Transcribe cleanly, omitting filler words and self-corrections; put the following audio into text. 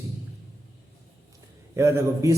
এবার দেখো, বি।